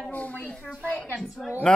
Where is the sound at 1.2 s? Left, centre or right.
Centre.